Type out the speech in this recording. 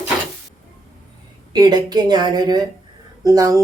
ഇടയ്ക്ക് ഞാനൊരു.